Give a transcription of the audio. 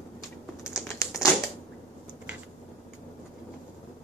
(no speech)